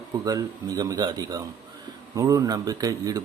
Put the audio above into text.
வாய்ப்புகள் மிக மிக அதிகம். முழு நம்பிக்கை.